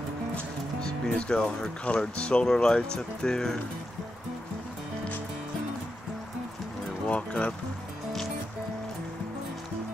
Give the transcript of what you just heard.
Sabina's got all her colored solar lights up there. We walk up.